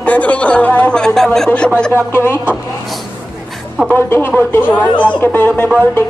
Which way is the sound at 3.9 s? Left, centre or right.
Left.